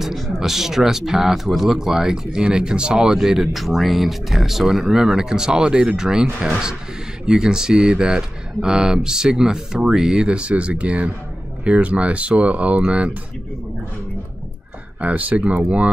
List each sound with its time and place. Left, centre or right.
0.0 s speech: centre
7.2 s speech: centre
15.0 s speech: right